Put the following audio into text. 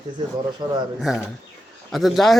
জড়সড়। হ্যাঁ, আচ্ছা, যাই।